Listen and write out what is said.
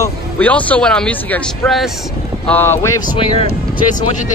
We also went on Music Express, Wave Swinger. Jason, what'd you think?